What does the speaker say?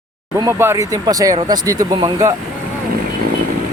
Bumaba rito yung pasero, tapos dito bumangga.